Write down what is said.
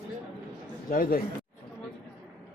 Javed भाई.